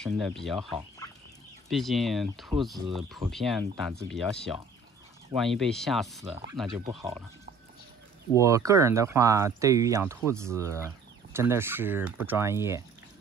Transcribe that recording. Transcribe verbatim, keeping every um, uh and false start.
生的比较好，毕竟兔子普遍胆子比较小，万一被吓死了，那就不好了。我个人的话，对于养兔子真的是不专业。